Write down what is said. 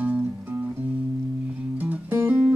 (no speech)